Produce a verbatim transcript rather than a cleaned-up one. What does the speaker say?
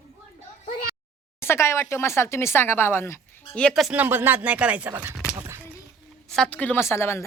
असं काय वाटतं मसाला तुम्ही सांगा भावांनो. एकच नंबर, नाद नाही करायचा बघा. हो का, सात किलो मसाला बनला.